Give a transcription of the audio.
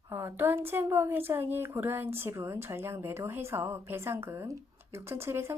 또한 최윤범 회장이 고려아연 지분 전량 매도해서 배상금 6,730.